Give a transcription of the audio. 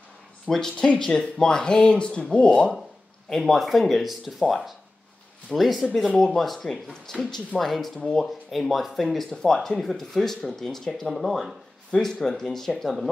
Which teacheth my hands to war and my fingers to fight. Blessed be the Lord my strength, which teacheth my hands to war and my fingers to fight. Turn if you to 1 Corinthians chapter number 9. 1 Corinthians chapter number